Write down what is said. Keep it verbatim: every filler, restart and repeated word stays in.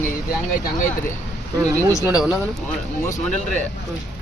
ಇದು ಹೆಂಗೈತೆ ಹಂಗೈತ್ರಿ. ಮೂಸ್ ನೋಡ್ಯಾವನ ಅದನ್ನ? ಮೂಸ್ ನೋಡಿಲ್ರಿ.